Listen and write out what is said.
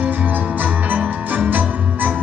(no speech)